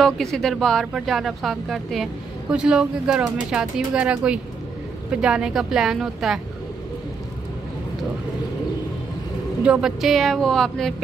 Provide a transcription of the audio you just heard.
लोग किसी दरबार पर जाना पसंद करते हैं, कुछ लोग के घरों में शादी वगैरह कोई पर जाने का प्लान होता है। तो जो बच्चे हैं वो अपने।